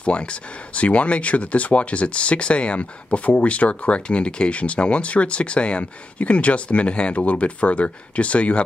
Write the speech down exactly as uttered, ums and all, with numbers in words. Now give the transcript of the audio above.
Flanks. So you want to make sure that this watch is at six A M before we start correcting indications. Now once you're at six A M, you can adjust the minute hand a little bit further just so you have